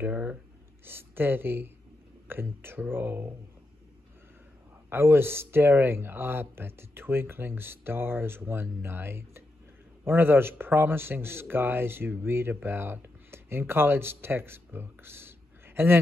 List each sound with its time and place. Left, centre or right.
0.0 s speech: right
0.8 s speech: right
4.8 s speech: right